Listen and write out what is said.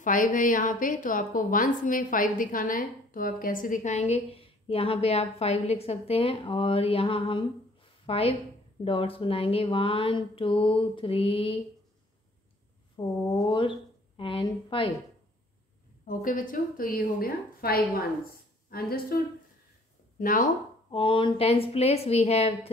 5 है यहाँ पे, तो आपको वंस में 5 दिखाना है, तो आप कैसे दिखाएंगे? यहाँ पे आप 5 लिख सकते हैं और यहाँ हम 5 डॉट्स बनाएंगे, 1 2 3 4 and 5। Okay बच्चों, तो ये हो गया 5 ones. Understood? Now on tens place we have